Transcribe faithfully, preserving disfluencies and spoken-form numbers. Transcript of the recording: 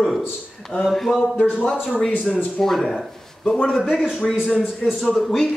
Fruits? Uh, well, there's lots of reasons for that. But one of the biggest reasons is so that we